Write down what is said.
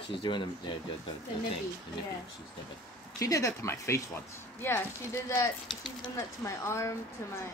She's doing the thing. The nippy, The nippy. Yeah. She's nipping. She did that to my face once. Yeah, she did that. She's done that to my arm, to my.